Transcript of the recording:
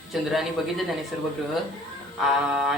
चंद्राने बघितले त्याने सर्व ग्रह.